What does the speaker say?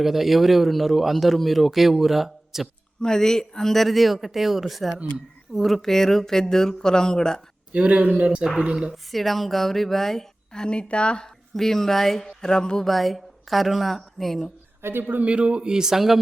కదా, ఎవరెవరు ఉన్నారు? అందరూ మీరు ఒకే ఊరా? మాది అందరిది ఒకటే ఊరు సార్. ఊరు పేరు పెద్దూరు, కులం కూడా. ఎవరెవరు ఉన్నారు సభ్యులు ఇందులో? సిడం గౌరీబాయ్, అనిత, భీంబాయ్, రంబుబాయ్, కరుణ, నేను. అయితే ఇప్పుడు మీరు ఈ సంఘం